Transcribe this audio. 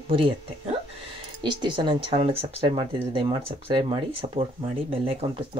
ಮುರಿಯುತ್ತೆ. ಇಷ್ಟು ದಿವಸ ನನ್ನ ಚಾನಲ್ಗೆ ಸಬ್ಸ್ಕ್ರೈಬ್ ಮಾಡ್ತಿದ್ರೆ ದಯಮಾಡಿ ಸಬ್ಸ್ಕ್ರೈಬ್ ಮಾಡಿ, ಸಪೋರ್ಟ್ ಮಾಡಿ, bell icon press.